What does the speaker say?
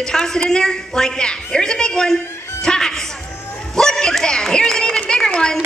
Toss it in there like that. Here's a big one. Toss. Look at that. Here's an even bigger one.